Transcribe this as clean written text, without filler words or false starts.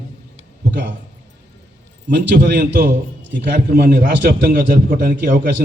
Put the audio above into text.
ఒక మంచి హృదయంతో ఈ కార్యక్రమాన్ని రాష్ట్ర వ్యాప్తంగా జరుపుకోవడానికి అవకాశం.